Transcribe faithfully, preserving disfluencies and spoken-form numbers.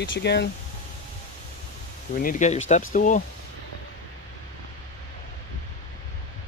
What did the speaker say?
Beach again? Do we need to get your step stool?